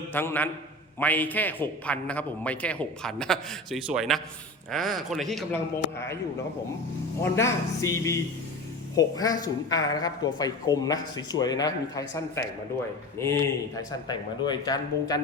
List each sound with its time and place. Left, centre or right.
0.1 s a woman's voice: centre
7.2 s a woman's voice: centre
14.1 s a woman's voice: centre